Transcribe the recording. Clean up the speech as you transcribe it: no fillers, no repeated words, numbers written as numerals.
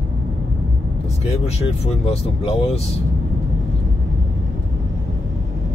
Das gelbe Schild, vorhin war es noch ein blaues.